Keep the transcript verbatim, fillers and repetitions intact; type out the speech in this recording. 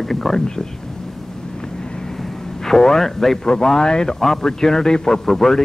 Concordances. Four, they provide opportunity for perverting.